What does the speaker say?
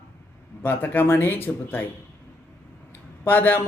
బతకమనే చెబుతాయి.